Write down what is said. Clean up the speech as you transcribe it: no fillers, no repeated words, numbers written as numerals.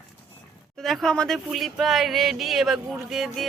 তো দেখো আমাদের পুলি প্রায় রেডি। এবার গুড় দিয়ে দিয়ে।